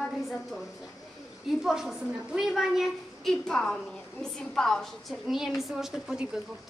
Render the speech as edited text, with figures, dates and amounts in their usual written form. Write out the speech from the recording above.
Bagri za torte. I pošla sam na plivanje i pao mi je. Mislim, pao šećer. Nije mi se uopšte podigao zbog toga.